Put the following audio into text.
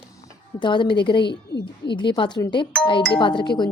తర్వాత మీ దగ్గర ఇడ్లీ పాత్ర ఉంటే ఆ ఇడ్లీ పాత్రకి కొంచెం.